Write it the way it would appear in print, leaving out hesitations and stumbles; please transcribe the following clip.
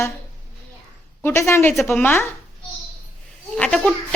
कुठं सांगायचं पम्मा आता? कुठं?